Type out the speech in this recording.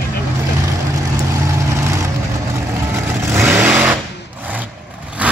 (no speech)